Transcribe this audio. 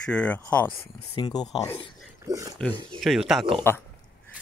是 house，single house。哎呦，这有大狗啊！